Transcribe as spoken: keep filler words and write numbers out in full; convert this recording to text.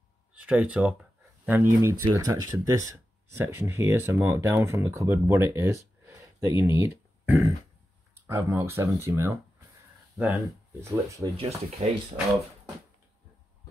Straight up. Then you need to attach to this section here, so mark down from the cupboard what it is that you need. I've marked seventy mil. Then it's literally just a case of